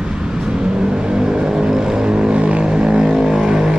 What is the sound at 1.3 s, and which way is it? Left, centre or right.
Vehicle, right.